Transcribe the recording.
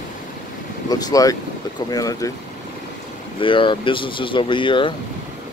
Looks like the community. There are businesses over here.